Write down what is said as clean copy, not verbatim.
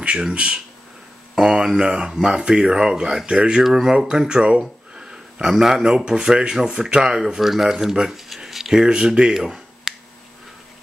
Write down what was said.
Functions on my feeder Hoglite. There's your remote control. I'm not no professional photographer or nothing, but here's the deal.